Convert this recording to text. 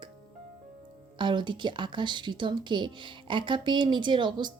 আর ওদিকে আকাশ রিতমকে একা পেয়ে নিজের অবস্থা।